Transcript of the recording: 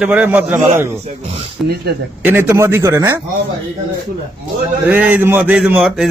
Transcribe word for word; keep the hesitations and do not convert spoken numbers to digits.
পরে মদটা ভালো হইব। এনে তো মদই করে না, এই যে মদ, এই যে মদ, এই।